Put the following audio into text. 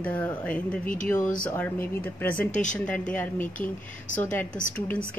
the videos or maybe the presentation that they are making, so that the students